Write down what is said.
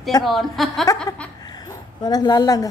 Tiron. Wala lalang.